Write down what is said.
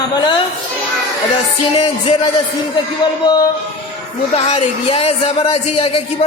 বলো। আচ্ছা, সিনে জের আছে, সিনকে কি বলবো? মুতাহারিক। ইয়া জবর আছে, ইয়াকে কি?